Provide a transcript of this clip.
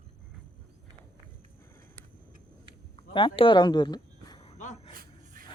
Pant வேறு வந்து வருது.